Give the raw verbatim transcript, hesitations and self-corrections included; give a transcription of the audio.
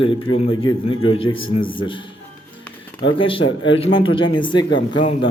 Yoluna girdiğini göreceksinizdir. Arkadaşlar, Ercüment Hocam Instagram kanalından